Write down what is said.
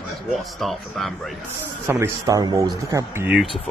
What a start for Banbury. Some of these stone walls, look how beautiful.